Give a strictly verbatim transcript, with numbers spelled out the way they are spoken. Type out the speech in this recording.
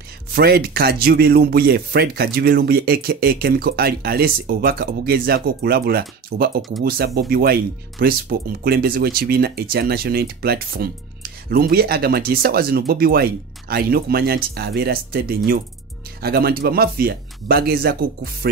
Fred Kajubi Lumbuye, Fred Kajubi Lumbuye aka Chemical Ali alese obubaka obugezaako okulabula oba okubuusa Bobi Wine, principal omukulembeze w'ekibiina ekya National Unity Platform. Lumbuye agamba nti essaawa zino Bobi Wine alina okumanya nti abeera steady nnyo. Agamba nti bamafia bagezaako ku.